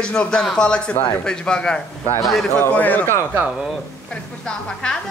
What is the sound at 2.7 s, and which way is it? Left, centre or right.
Speech, left.